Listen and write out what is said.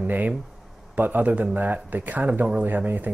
Name, but other than that, they kind of don't really have anything.